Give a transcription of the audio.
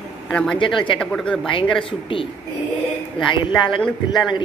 ஆனால் மஞ்சள் கலர் சட்டை போட்டுக்கிறது பயங்கர சுட்டி. எல்லா அலங்கனும் தில்லாலங்கடி.